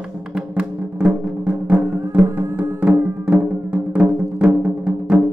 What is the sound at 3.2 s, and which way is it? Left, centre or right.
Music, centre.